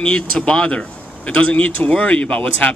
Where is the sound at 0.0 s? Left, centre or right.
Left.